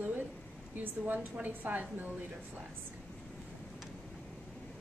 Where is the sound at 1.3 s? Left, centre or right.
Right.